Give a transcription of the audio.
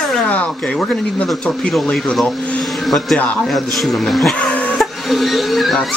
Okay, we're gonna need another torpedo later though. But yeah, I had to shoot him there. That's